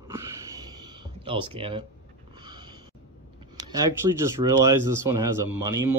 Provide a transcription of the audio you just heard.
I'll scan it. I actually just realized this one has a money